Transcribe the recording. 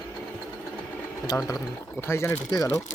দাঁড়ান দাঁড়ান, কোথায় জানি ঢুকে গেল।